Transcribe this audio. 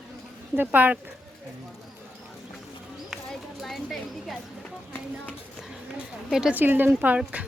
The park. এটা children park.